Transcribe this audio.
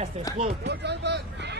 Yes, there's blue.